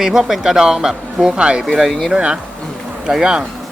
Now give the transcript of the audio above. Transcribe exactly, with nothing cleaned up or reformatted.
มีพวกเป็นกระดองแบบปูไข่เป็นอะไรอย่างงี้ด้วยนะ หลายอย่าง